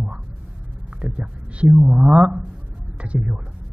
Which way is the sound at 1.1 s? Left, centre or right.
Right.